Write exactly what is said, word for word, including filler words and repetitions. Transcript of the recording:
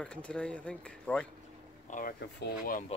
Reckon today, I think. Roy? I reckon four one, but.